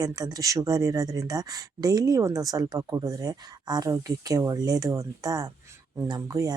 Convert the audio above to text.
ಅಂತಂದರೆ ಶುಗರ್ ಇರೋದ್ರಿಂದ ಡೈಲಿ ಒಂದೊಂದು ಸ್ವಲ್ಪ ಕುಡಿದ್ರೆ ಆರೋಗ್ಯಕ್ಕೆ ಒಳ್ಳೆಯದು ಅಂತ ನಮಗೂ.